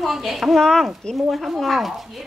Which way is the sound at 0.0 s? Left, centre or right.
Centre.